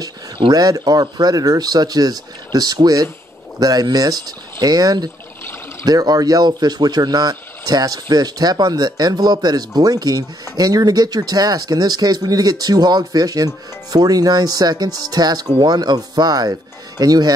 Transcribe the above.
Red are predators such as the squid that I missed, and there are yellowfish, which are not task fish. Tap on the envelope that is blinking and you're going to get your task. In this case, we need to get 2 hogfish in 49 seconds, task 1 of 5. And you